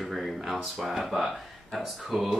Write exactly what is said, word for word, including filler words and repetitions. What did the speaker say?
Room elsewhere, but that's cool.